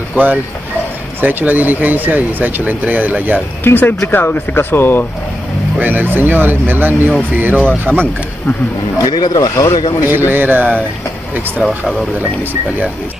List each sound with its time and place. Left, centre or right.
0.1 s speech: right
3.6 s speech: left
5.8 s speech: right
8.9 s speech: left
10.0 s speech: right
11.6 s speech: centre